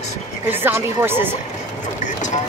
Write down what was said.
There's zombie horses.